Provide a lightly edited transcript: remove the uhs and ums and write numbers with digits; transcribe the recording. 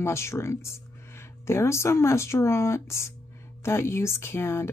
Mushrooms. There are some restaurants that use canned